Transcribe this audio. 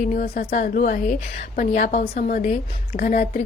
Continuous चालू आहे, पण या पावसामध्ये घनात्री.